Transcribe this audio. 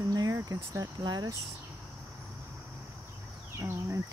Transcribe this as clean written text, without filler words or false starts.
In there against that lattice. And